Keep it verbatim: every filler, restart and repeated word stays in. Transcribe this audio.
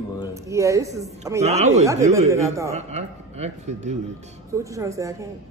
Yeah, this is. I mean, y'all did, No, I would do it. y'all did better than I thought. I, I, I could do it. So what you trying to say? I can't.